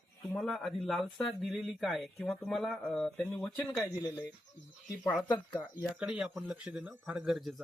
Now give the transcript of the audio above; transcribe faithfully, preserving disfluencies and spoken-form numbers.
तुम्हाला आधी लालसा दिलेली काय किंवा तुम्हाला त्यांनी वचन काय दिलेलं आहे, ती पाळतात का, याकडेही आपण लक्ष देणं फार गरजेचं.